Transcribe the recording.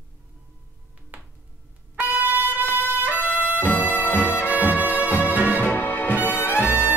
(no speech)